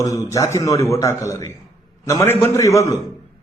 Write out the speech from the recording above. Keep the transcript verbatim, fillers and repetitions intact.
ಜಾತಿ ನೋಡಿ ಓಟ್ ಹಾಕಲ್ಲ ರೀ. ನಮ್ಮ ಮನೆಗೆ ಬನ್ರಿ ಇವಾಗ್ಲೂ.